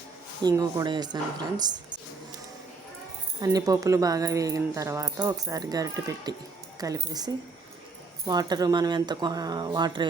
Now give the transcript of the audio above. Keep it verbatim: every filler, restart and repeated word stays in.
ఇంగువ కూడా వేసాను ఫ్రెండ్స్. అన్ని పోపులు బాగా వేగిన తర్వాత ఒకసారి గరిటె పెట్టి కలిపేసి వాటర్ మనం ఎంత వాటర్.